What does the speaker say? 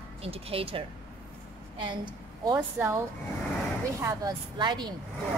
indicator. And also, we have a sliding door.